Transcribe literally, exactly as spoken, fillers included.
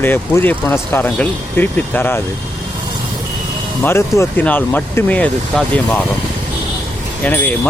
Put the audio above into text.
பூஜை புனஸ்காரங்கள் திருப்பி தராது. மருத்துவத்தினால் மட்டுமே அது சாத்தியமாகும். எனவே.